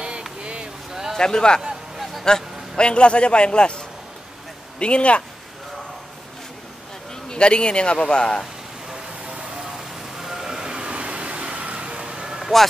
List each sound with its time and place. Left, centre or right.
0.4 s a sound: right
1.1 s speech: centre
2.2 s a sound: centre
2.9 s speech: left
7.2 s speech: left
9.6 s vehicle: centre
12.4 s vehicle: centre